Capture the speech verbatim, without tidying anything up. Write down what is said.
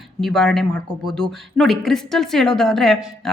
ನಿವಾರಣೆ ಮಾಡ್ಕೋಬೋದು. ನೋಡಿ, ಕ್ರಿಸ್ಟಲ್ಸ್ ಹೇಳೋದಾದರೆ.